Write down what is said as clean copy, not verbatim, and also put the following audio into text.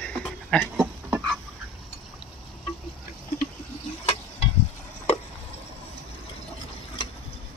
来。